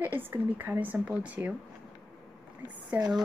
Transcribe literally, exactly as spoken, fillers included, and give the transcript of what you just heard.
It's gonna be kind of simple too. So.